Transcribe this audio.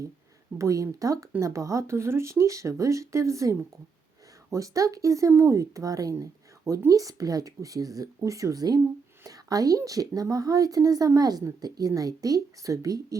Бо їм так набагато зручніше вижити взимку. Ось так і зимують тварини. Одні сплять усю зиму, а інші намагаються не замерзнути і знайти собі.